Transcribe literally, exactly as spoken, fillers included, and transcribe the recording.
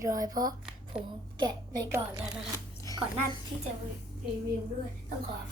รอยเพราะผมแกะไปก่อนแล้วนะครับ ก่อนหน้าที่จะรีวิวด้วยต้องขอ